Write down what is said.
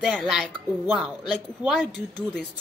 There, like, wow, like, why do you do this?